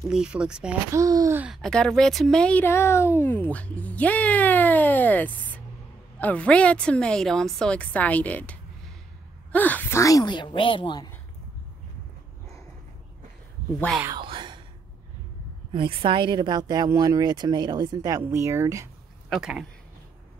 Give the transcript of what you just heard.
Leaf looks bad. Oh, I got a red tomato. Yes. A red tomato. I'm so excited. Oh, finally a red one. Wow. I'm excited about that one red tomato. Isn't that weird? Okay.